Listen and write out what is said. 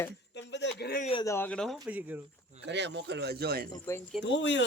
તમે બધા ઘરે વ્યા જાઓ આગળ, હું પછી કરું? ઘરે મોકલવા જો એને. તું.